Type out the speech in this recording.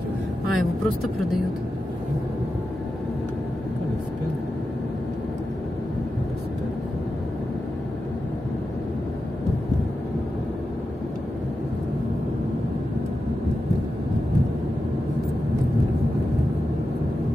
А, его просто продают. Велосипед. Велосипед.